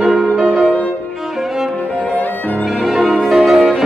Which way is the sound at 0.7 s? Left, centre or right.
Left.